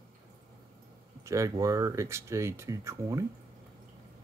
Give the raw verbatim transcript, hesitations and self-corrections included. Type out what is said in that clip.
Jaguar X J two twenty.